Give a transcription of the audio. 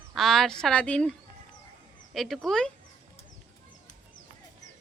আর সারাদিন এটুকুই।